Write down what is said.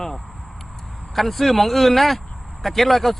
คันซื้อหม่องอื่นนะ ก็